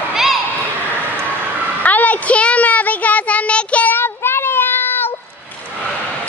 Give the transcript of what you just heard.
I have a camera because I'm making a video.